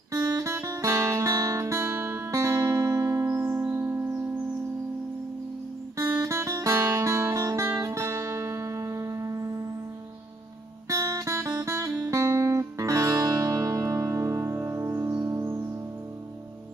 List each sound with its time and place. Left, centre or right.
0.1 s guitar: right
5.9 s music: right
10.9 s music: right